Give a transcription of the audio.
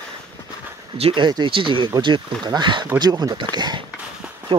1時50分かな、55分だったっけ。今日。